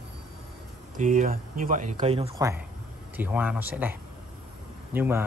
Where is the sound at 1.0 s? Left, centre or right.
Right.